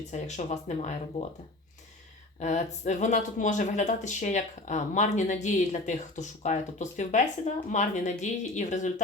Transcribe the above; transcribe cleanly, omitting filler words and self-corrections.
Якщо у вас немає роботи. Вона тут може виглядати ще як марні надії для тих, хто шукає. Тобто співбесіда, марні надії, і в результаті.